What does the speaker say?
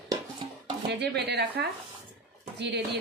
ভেজে বেটে রাখা জিরে দিয়ে।